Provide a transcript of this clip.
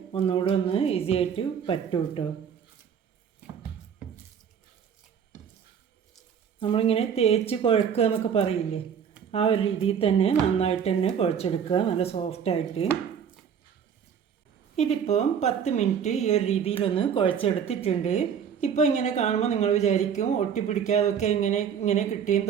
ഒന്നുകൂടെ ഒന്ന് ഈസി ആയിട്ട് പറ്റും കേട്ടോ. നമ്മളിങ്ങനെ തേച്ച് കുഴക്കുക എന്നൊക്കെ പറയില്ലേ, ആ ഒരു രീതിയിൽ തന്നെ നന്നായിട്ട് തന്നെ കുഴച്ചെടുക്കുക, നല്ല സോഫ്റ്റായിട്ട്. ഇതിപ്പോൾ 10 മിനിറ്റ് ഈ ഒരു രീതിയിലൊന്ന് കുഴച്ചെടുത്തിട്ടുണ്ട്. ഇപ്പോൾ ഇങ്ങനെ കാണുമ്പോൾ നിങ്ങൾ വിചാരിക്കും ഒട്ടിപ്പിടിക്കാതൊക്കെ ഇങ്ങനെ ഇങ്ങനെ കിട്ടിയെന്ന്.